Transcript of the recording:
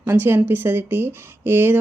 మంచిగా అనిపిస్తుంది టీ. ఏదో.